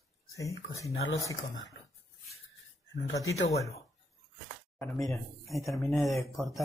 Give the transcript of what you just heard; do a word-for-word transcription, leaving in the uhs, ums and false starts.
¿sí? Cocinarlos y comerlos. En un ratito vuelvo. Bueno, miren, ahí terminé de cortar.